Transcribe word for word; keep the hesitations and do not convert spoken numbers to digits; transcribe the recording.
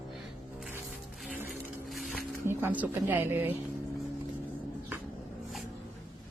มีความสุขกันใหญ่เลย